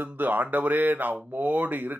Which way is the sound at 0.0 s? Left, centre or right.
Right.